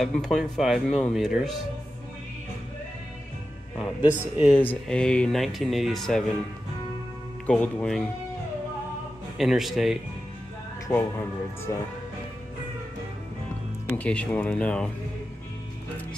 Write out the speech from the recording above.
7.5 millimeters. This is a 1987 Goldwing Interstate 1200, so in case you want to know.